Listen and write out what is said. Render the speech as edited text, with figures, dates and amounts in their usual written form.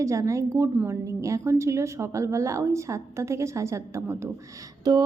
জানাই good morning. এখন ছিল সকালবেলা ওই 7টা থেকে 7:30 মতো। তো।